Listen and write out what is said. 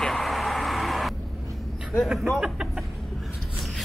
네, no.